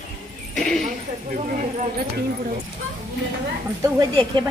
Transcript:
हम तो उहे देखे।